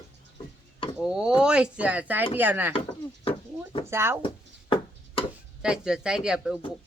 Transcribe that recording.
โอ้ย เสื้อสายเดี่ยวนะ โอ้ย สาว ใส่เสื้อสายเดี่ยวไป